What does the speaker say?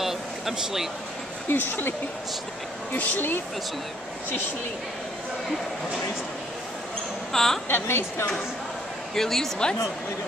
I'm sleep. You sleep. You sleep? I'm sleep. She sleep. Huh? That face tone. Your leaves what? No, like.